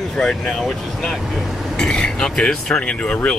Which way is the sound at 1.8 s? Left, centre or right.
Centre.